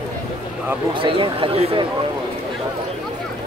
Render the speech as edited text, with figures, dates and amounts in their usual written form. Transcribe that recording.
Abu sayen khadise.